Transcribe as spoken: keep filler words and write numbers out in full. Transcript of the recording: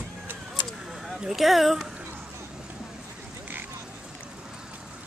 Here we go.